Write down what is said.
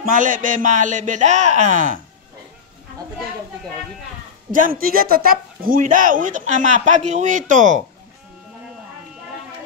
Ma lebe da'a. Atau jam 3 begitu. Jam 3 tetap huyi da'a uwito, ma pagi uwito.